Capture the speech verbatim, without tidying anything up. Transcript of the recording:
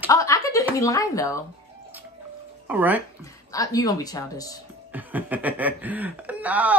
Oh, I could do any line though. All right. Uh, you're gonna be childish. No.